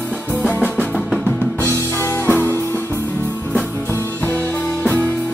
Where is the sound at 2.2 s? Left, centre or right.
Left.